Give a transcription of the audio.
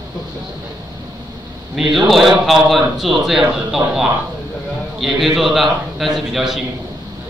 你如果用 PowerPoint 做这样的动画，也可以做得到，但是比较辛苦。